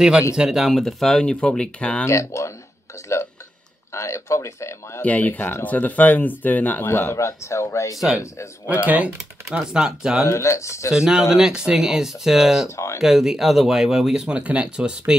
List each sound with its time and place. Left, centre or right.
0.4 s speech: centre
2.0 s speech: left
3.9 s speech: left
5.0 s speech: centre; by 8.0 s left
8.8 s speech: centre
10.2 s speech: left
10.9 s speech: centre
12.6 s speech: left
13.0 s speech: centre